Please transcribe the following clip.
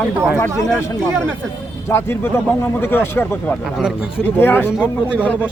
আমার জেনারেশন জাতির পিতা বঙ্গবন্ধুকে অস্বীকার করতে পারবে না। আপনার কি শুধু বঙ্গবন্ধুর প্রতি ভালোবাসা?